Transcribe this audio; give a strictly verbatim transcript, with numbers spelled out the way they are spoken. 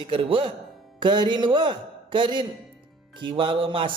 कर व करीन व करीन किवा व.